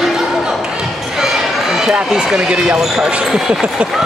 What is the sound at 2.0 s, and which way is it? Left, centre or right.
Speech, centre.